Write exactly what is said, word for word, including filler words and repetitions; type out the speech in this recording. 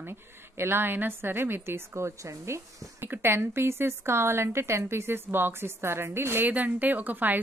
ఎలా అయినా సరే మీరు తీసుకోవచ్చండి. మీకు టెన్ పీసెస్ కావాలంటే ten pieces box ఇస్తారండి. లేదంటే ఒక ఫైవ్.